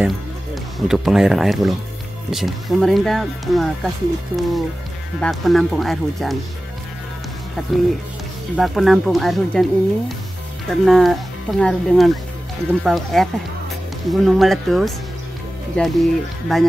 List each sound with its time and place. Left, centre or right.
0.8 s speech: centre
8.5 s speech: centre